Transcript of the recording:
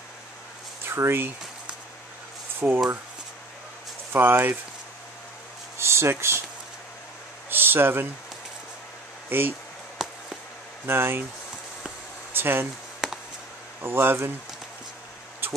3, 4, 5, 6, 7, 8, 9, 10, 11,